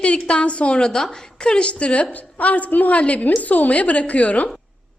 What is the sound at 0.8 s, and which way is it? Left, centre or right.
A woman's voice, centre.